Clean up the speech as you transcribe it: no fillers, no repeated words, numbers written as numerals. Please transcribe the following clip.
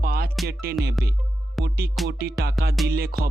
পা চেটে নেবে। কোটি কোটি টাকা দিলে।